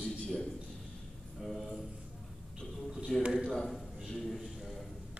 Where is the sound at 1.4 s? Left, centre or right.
Centre.